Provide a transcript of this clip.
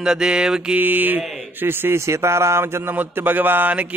దేవ్ की, శ్రీ శ్రీ సీతారామచంద్రమూర్తి భగవానికి.